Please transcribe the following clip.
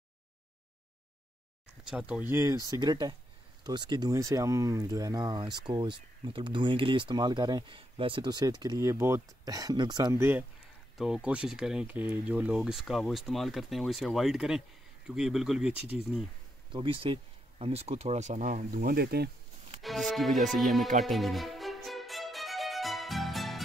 अच्छा, तो ये सिगरेट है, तो इसके धुएं से हम जो है ना इसको मतलब धुएं के लिए इस्तेमाल कर रहे हैं। वैसे तो सेहत के लिए बहुत नुकसानदेह है, तो कोशिश करें कि जो लोग इसका वो इस्तेमाल करते हैं वो इसे अवॉइड करें, क्योंकि ये बिल्कुल भी अच्छी चीज़ नहीं है। तो अभी इससे हम इसको थोड़ा सा ना धुआं देते हैं, जिसकी वजह से ये हमें काटेंगे नहीं।